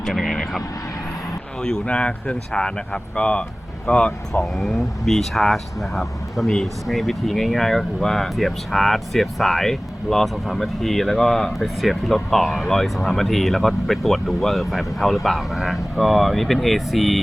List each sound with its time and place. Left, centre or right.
0.0 s vehicle: centre
1.6 s speech: centre
4.5 s speech: centre